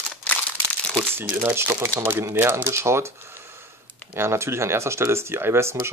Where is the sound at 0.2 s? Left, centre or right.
Centre.